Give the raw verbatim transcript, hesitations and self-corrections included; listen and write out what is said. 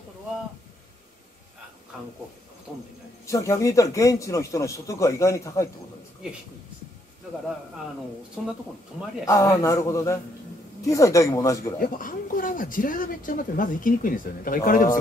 ころはあの観光客がほとんどいない。じゃあ逆に言ったら現地の人の所得は意外に高いってことですか？いや、低いです。だからあのそんなところに泊まりやしない。ああ、なるほどね。 T さん行った時も同じぐらい。やっぱアンゴラは地雷がめっちゃ待って、まず行きにくいんですよね。だから行かれてもす